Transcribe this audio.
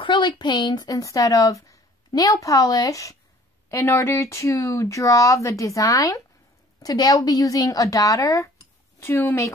Acrylic paints instead of nail polish in order to draw the design. Today I will be using a dotter to make